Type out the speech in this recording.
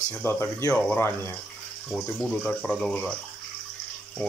Всегда так делал ранее, вот, и буду так продолжать. Вот.